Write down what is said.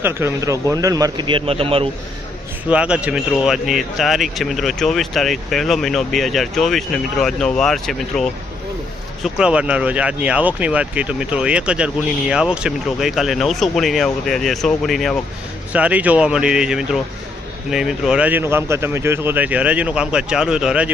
નમસ્કાર ખેડૂત મિત્રો, ગોંડલ માર્કેટ યાર્ડમાં તમારું સ્વાગત છે મિત્રો. આજની તારીખ છે મિત્રો 24 તારીખ, પહેલો મહિનો 2024ને મિત્રો આજનો વાર છે મિત્રો શુક્રવારના રોજ. આજની આવકની વાત કરીએ તો મિત્રો 1000 ગુણીની આવક છે મિત્રો. ગઈકાલે 900 ગુણીની આવક હતી, આજે 100 ગુણીની આવક સારી જોવા મળી રહી છે મિત્રો. અને મિત્રો, હરાજીનું કામકાજ તમે જોઈ શકો છો, અહીંથી હરાજીનું કામકાજ ચાલુ હોય તો હરાજી.